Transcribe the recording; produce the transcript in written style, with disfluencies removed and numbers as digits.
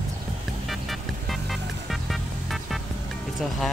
It's so hot.